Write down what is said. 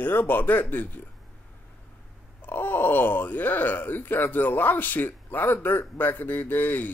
Hear about that, did you? Oh, yeah. These guys did a lot of shit, a lot of dirt back in their day.